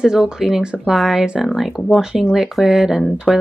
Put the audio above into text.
This is all cleaning supplies and like washing liquid and toilet